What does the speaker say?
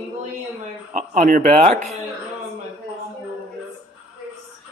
On your back?